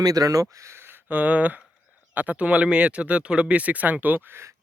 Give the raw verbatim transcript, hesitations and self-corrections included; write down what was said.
मित्रांनो, अं, आता तुम्हाला मी याच्यात थोडं बेसिक सांगतो.